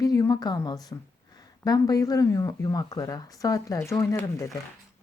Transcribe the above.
Bir yumak almalısın. Ben bayılırım yumaklara, saatlerce oynarım dedi.